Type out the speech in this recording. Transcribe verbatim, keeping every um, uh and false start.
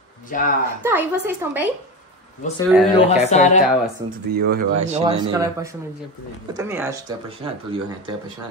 Já. Tá, e vocês estão bem? Você e o Yoha, Ela quer Sara. cortar o assunto do Yoha, eu acho, né, Eu acho que ela é apaixonadinha por ele. Eu também acho que tu é apaixonado pelo Yoha, né? Tu é apaixonado?